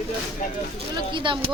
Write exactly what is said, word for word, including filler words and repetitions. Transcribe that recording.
এগুলো কি দাম গো?